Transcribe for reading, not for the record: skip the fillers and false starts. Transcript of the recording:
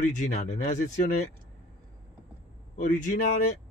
Originale. Nella sezione originale.